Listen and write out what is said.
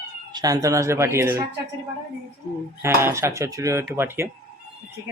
সায়ন্তন আসলে পাঠিয়ে দেবে। হ্যাঁ, শাক চচ্চড়িও একটু পাঠিয়ে।